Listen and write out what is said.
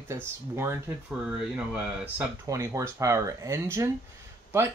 That's warranted for, you know, a sub 20 horsepower engine. But